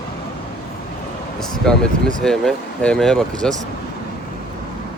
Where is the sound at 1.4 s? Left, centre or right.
Centre.